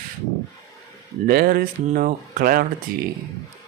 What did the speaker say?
There is no clarity.